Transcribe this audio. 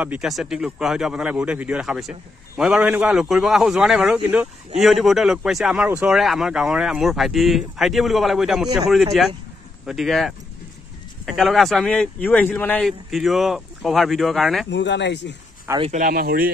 বিকাশ চেত্ৰীক লগ কৰা হয়তো আপোনালোকে বহুতে ভিডিঅ' দেখা পাইছে। মই বাৰু সেনেকুৱা লগ কৰিব কাকো যোৱা নাই বাৰু, কিন্তু ই হয়তো বহুতে লগ পাইছে। আমাৰ ওচৰৰে, আমাৰ গাঁৱৰে, মোৰ ভাইটিয়ে বুলি ক'ব লাগিব এতিয়া, মোতকৈ সৰু যেতিয়া। গতিকে একেলগে আছো আমি। ইও আহিছিল মানে ভিডিঅ' কভাৰ ভিডিঅ'ৰ কাৰণে, মোৰ কাৰণে আহিছে। আৰু ইফালে আমাৰ হৰি।